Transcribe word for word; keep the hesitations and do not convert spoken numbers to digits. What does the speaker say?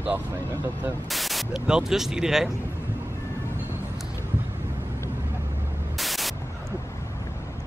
Het algemeen, hè? Dat, uh... Wel trust iedereen.